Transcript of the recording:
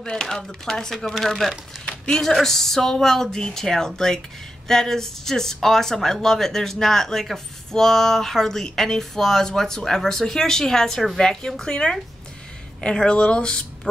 Bit of the plastic over her, but these are so well detailed. Like, that is just awesome. I love it. There's not like a flaw, hardly any flaws whatsoever. So here she has her vacuum cleaner and her little